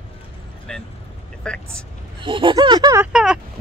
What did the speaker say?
And then effects.